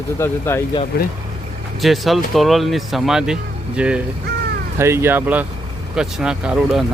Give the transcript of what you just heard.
જતા જતા આવી ગયા આપણે જેસલ તોરલની સમાધિ, જે થઈ ગયા આપણા કચ્છના કારુડા.